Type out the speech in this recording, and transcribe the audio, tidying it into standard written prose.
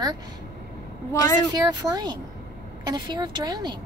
Why? Is a fear of flying and a fear of drowning.